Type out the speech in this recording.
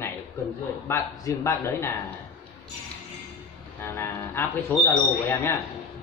Ngày cân rưỡi bác, riêng bác đấy là áp cái số Zalo của em nhá.